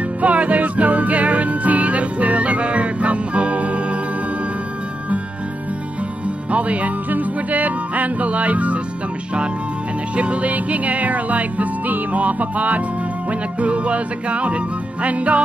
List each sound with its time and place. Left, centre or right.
0.2 s music: right
6.2 s music: right
10.1 s music: right